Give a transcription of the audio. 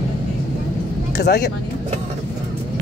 Cause I get money.